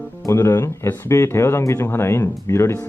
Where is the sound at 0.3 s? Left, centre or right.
Left.